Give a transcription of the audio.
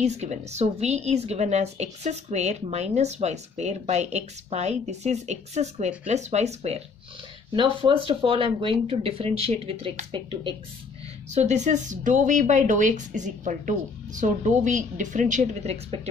Is given. So v is given as x square minus y square by x pi. This is x square plus y square. Now first of all, I am going to differentiate with respect to x. So this is dou v by dou x is equal to, so dou v differentiate with respect to